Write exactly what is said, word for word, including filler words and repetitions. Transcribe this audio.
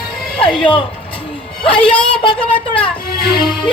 అయ్యో అయ్యో భగవంతుడా!